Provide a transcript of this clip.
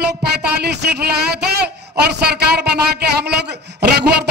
लोग 45 सीट लाए थे और सरकार बना के हम लोग रघुवर।